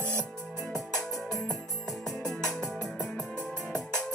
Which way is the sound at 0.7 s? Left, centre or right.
Centre.